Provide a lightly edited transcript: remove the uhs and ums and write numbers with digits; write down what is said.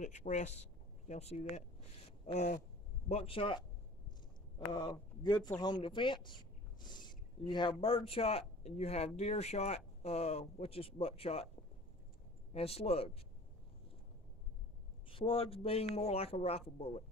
Express. Y'all see that? Buckshot, good for home defense. You have bird shot, and you have deer shot, which is buckshot, and slugs. Slugs being more like a rifle bullet.